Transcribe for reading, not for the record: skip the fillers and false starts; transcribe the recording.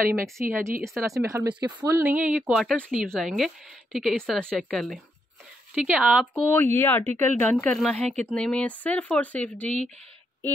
Maxi है जी, इस तरह से मेरे ख्याल में इसके फुल नहीं है, ये क्वार्टर स्लीव्स आएंगे, ठीक है। इस तरह से चेक कर लें, ठीक है। आपको ये आर्टिकल डन करना है कितने में, सिर्फ और सिर्फ जी।